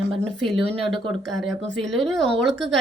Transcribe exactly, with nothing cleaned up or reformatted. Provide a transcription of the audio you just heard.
ഞാൻ പറഞ്ഞു ഫിലുവിനോട് കൊടുക്കാറ്. അപ്പോൾ ഫിലുവിന് ഓൾക്ക്.